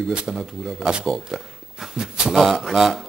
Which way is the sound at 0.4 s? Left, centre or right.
Centre.